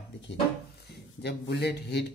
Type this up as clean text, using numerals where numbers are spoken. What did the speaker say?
देखिए जब bullet heat.